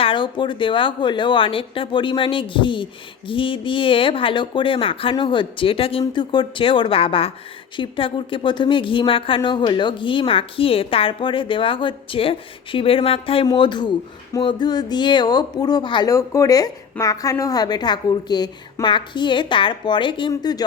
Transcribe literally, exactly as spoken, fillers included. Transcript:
তার ওপর দেওয়া হলো অনেকটা পরিমাণে ঘি। ঘি দিয়ে ভালো করে মাখানো হচ্ছে। এটা কিন্তু করছে ওর বাবা। শিব ঠাকুরকে প্রথমে ঘি মাখানো হলো। ঘি মাখিয়ে তারপরে দেওয়া হচ্ছে শিবের মাথায় মধু। মধু দিয়েও পুরো ভালো করে মাখানো হবে ঠাকুরকে। মাখিয়ে তারপরে কিন্তু।